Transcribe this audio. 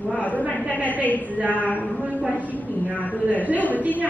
好不好？就帮你盖盖被子啊，然后关心你啊，对不对？所以我们尽量。